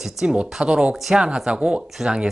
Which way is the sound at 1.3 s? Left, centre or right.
Centre.